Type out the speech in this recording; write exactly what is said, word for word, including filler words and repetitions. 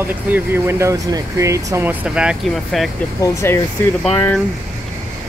The Clearview windows, and it creates almost a vacuum effect. It pulls air through the barn.